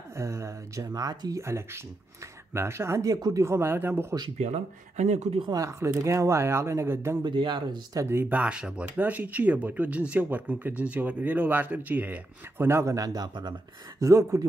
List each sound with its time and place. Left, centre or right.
0.1 s speech: right
1.4 s speech: right
3.1 s a man's voice: right
3.4 s speech: right
5.5 s speech: right
7.2 s speech: right
8.1 s speech: right
8.4 s speech: centre
12.6 s speech: right
12.9 s a man's voice: right
13.3 s speech: right
13.9 s speech: right